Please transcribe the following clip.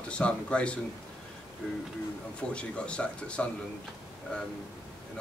Simon Grayson, who unfortunately got sacked at Sunderland in